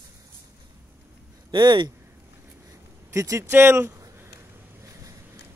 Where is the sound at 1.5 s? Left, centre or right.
Right.